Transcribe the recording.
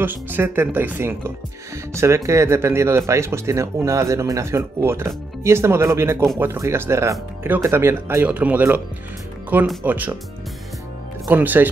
75. Se ve que dependiendo del país pues tiene una denominación u otra. Y este modelo viene con 4 GB de RAM. Creo que también hay otro modelo con 8. Con 6,